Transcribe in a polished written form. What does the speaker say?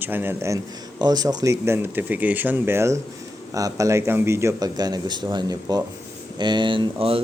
Channel and also click the notification bell. Palike ang video pagka nagustuhan nyo po. And